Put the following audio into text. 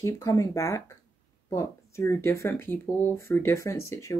Keep coming back, but through different people, through different situations.